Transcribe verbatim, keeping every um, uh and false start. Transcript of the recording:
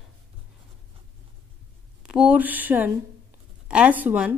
Portion S one.